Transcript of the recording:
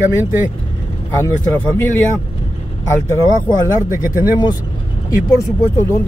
A nuestra familia, al trabajo, al arte que tenemos y por supuesto donde.